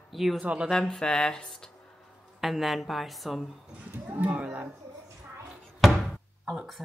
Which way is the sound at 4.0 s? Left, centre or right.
Centre.